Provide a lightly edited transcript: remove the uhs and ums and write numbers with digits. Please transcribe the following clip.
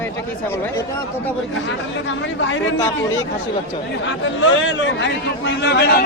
এটা কি ছাগল ভাই? এটা তোতাপুরি খাসি। তোতাপুরি খাসি বাচ্চা।